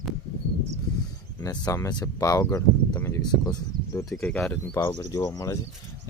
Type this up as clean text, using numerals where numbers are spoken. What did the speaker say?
ને સામે છે પાવાગઢ, તમે જોઈ શકો છો દૂરથી કંઈક આ રીતનું પાવાગઢ જોવા મળે છે.